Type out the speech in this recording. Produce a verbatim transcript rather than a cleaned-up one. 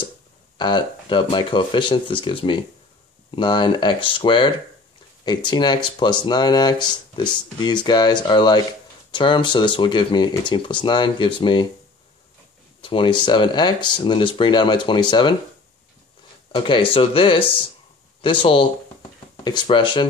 Add up my coefficients. This gives me nine x squared, eighteen x plus nine x. This, these guys are like terms, so this will give me eighteen plus nine gives me twenty-seven x, and then just bring down my twenty-seven. Okay, so this, this whole expression